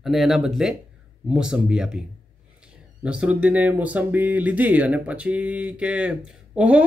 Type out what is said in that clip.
અને એના બદલે મોસંબી આપી. નસરુદ્દીને મોસંબી લીધી અને પછી કે ઓહો.